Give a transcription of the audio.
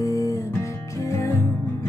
Can.